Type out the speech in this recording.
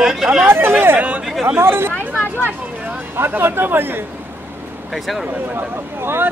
हमारे लिए, हमारे लिए। हाथ तो भाई। कैसा करूँ?